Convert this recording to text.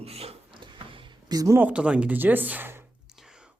Biz bu noktadan gideceğiz.